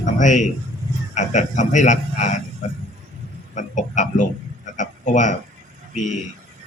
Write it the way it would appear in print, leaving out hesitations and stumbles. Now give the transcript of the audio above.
อาจจะทำให้ราคาเนี่ย มันตกต่ำลงนะครับ เพราะว่ามี